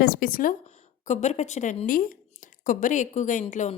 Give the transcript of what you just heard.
రెసిపీస్లో కొబ్బరి పచ్చడి అండి. కొబ్బరి ఎక్కువగా ఇంట్లో.